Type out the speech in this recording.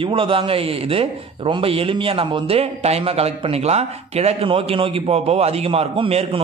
இவ்வளோதாங்க. இது ரொம்ப எளிமையாக நம்ம வந்து டைமை கலெக்ட் பண்ணிக்கலாம். கிழக்கு நோக்கி நோக்கி போக போக அதிகமாக இருக்கும், மேற்கு.